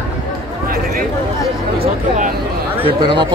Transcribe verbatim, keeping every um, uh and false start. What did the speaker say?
Sí, pero no.